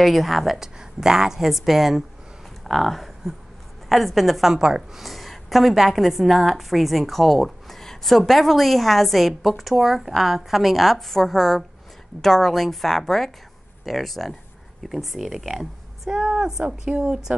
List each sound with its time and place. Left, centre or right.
0.0 s a woman's voice: centre
2.6 s a sound: centre
3.9 s a woman's voice: centre
5.0 s a woman's voice: centre
16.6 s speech: right
17.0 s speech: centre